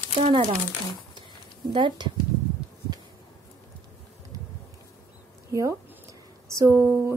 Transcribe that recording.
Turnaround time, that here. So